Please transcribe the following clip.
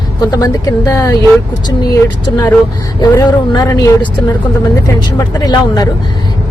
కొంతమంది కింద కూర్చుని ఏడుస్తున్నారు, ఎవరెవరు ఉన్నారని ఏడుస్తున్నారు, కొంతమంది టెన్షన్ పడుతున్నారు, ఇలా ఉన్నారు.